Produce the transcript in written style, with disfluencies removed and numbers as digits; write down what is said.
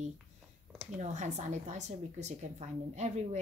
You know, hand sanitizer because you can find them everywhere.